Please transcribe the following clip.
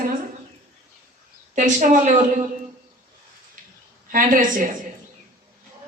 తెలిసిన వాళ్ళు ఎవరు? హ్యాండ్ రైజ్ చేయాలి.